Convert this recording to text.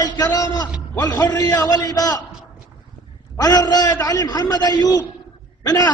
الكرامة والحرية والإباء. أنا الرائد علي محمد أيوب من.